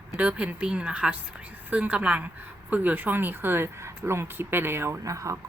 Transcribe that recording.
Underpainting นะคะ ซึ่งกำลังฝึกอยู่ช่วงนี้เคยลงคลิปไปแล้วนะคะ